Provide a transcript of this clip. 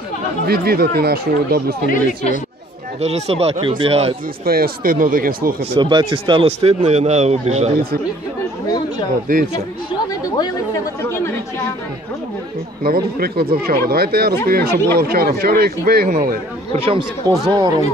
Відвідати нашу доблесну міліцію. Даже собаки убігають. Стає стидно таке слухати. Собаці стало стидно, і вона убіжала. Дивіться. О, дивіться. Що ви добилися от такими речами? Наводу приклад за вчора. Давайте я розповім, що було вчора. Вчора їх вигнали, причому з позором.